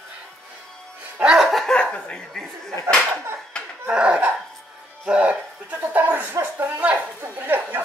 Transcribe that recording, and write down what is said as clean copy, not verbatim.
Заебись. Так, так. Ты что ты там ржешь-то нахуй, ты, блядь, не.